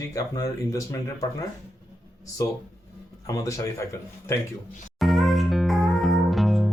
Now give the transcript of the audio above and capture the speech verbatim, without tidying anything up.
আপনার ইনভেস্টমেন্টের partner. So আমাদের সাথেই থাকবেন। Thank you.